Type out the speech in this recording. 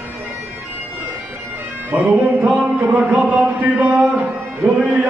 Mengumumkan keberangkatan tiba Duli.